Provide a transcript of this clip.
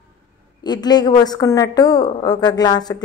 ఇడ్లీకి పోసుకున్నట్టు ఒక గ్లాసు.